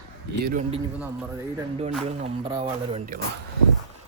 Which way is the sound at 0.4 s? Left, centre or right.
Right.